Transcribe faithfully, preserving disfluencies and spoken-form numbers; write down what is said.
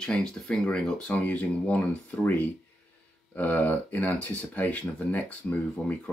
Change the fingering up, so I'm using one and three uh, in anticipation of the next move when we cross.